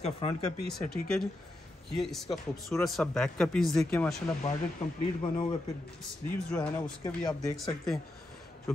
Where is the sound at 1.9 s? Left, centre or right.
Centre.